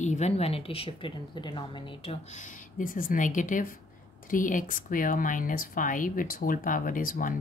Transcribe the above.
Even when it is shifted into the denominator. This is negative 3x square minus 5, its whole power is 1.